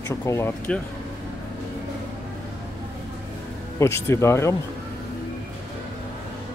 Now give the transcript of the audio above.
Шоколадки. Почти даром.